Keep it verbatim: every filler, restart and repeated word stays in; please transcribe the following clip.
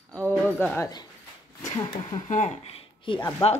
Oh God. He about.